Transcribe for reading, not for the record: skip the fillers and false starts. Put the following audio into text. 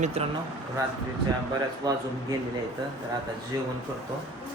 मित्रांनो, रात्रीच्या बऱ्याच वाजून गेलेल्या आहेत, तर आता जेवण करतो.